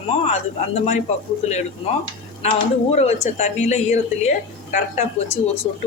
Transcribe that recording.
அது அந்த மாதிரி பக்குவத்தில் எடுக்கணும். நான் வந்து ஊற வச்ச தண்ணியில் ஈரத்துலேயே கரெக்டாக போச்சு. ஒரு சொட்டு.